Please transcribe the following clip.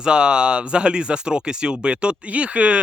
Взагалі за строки сівби, то їх.